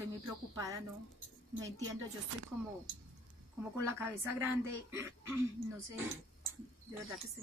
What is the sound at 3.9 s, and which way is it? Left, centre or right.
A woman's voice, centre.